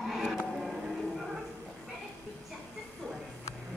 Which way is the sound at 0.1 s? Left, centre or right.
Centre.